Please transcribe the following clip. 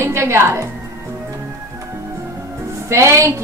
Think I got it. Thank